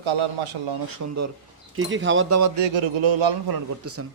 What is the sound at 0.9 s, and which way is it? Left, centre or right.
Speech, right.